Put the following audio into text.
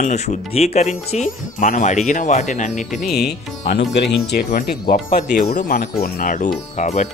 శుద్ధీకరించి మనం అడిగిన వాటినన్నిటినీ అనుగ్రహించేటువంటి గొప్ప దేవుడు మనకు ఉన్నాడు. కాబట్టి.